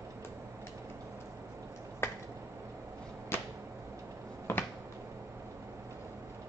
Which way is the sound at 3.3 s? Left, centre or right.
Left.